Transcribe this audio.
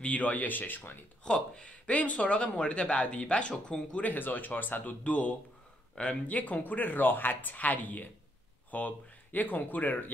ویرایشش کنید. خب بریم سراغ مورد بعدی. بچه‌ها کنکور 1402 یه کنکور راحت تریه. خب یه کنکور.